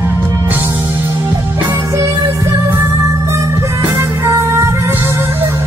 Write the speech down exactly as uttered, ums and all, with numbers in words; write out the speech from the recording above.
지울 수 없는 그런 나를.